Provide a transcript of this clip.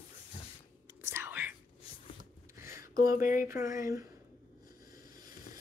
Sour. Glowberry Prime.